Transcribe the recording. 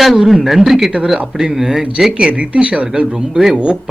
ஒரு நன்றி கெட்டவர் அப்படின்னு JK Ritheesh அவர்கள் ரொம்பவே ஓப்பனா